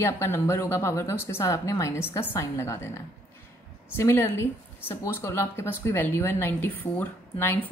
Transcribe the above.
आपका नंबर होगा पावर का, उसके साथ आपने माइनस का साइन लगा देना है। सिमिलरली सपोज कर लो आपके पास कोई वैल्यू है 94 9।